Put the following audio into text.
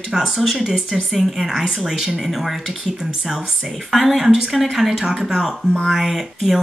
About social distancing and isolation in order to keep themselves safe. Finally, I'm just going to kind of talk about my feelings.